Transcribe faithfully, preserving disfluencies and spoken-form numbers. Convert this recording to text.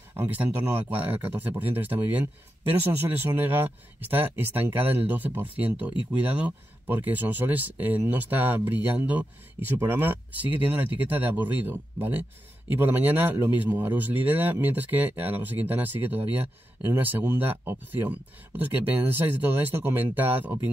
Aunque está en torno al catorce por ciento, que está muy bien, pero Sonsoles Ónega está estancada en el doce por ciento. Y cuidado, porque Sonsoles eh, no está brillando y su programa sigue teniendo la etiqueta de aburrido, ¿vale? Y por la mañana lo mismo, Arús lidera, mientras que Ana Rosa Quintana sigue todavía en una segunda opción. ¿Vosotros qué pensáis de todo esto? Comentad, opinad.